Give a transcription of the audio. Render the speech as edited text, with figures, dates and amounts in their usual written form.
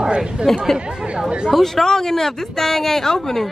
Who's strong enough? This thing ain't opening.